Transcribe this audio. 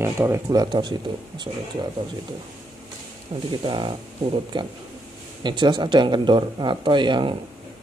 Atau regulator situ, masuk regulator situ. Nanti kita urutkan. Yang jelas ada yang kendor atau yang.